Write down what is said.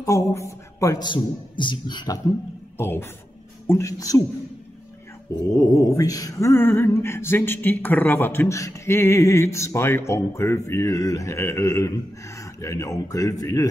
Auf, bald zu, Sie gestatten, auf und zu. Oh, wie schön sind die Krawatten stets bei Onkel Wilhelm. Denn Onkel Wilhelm.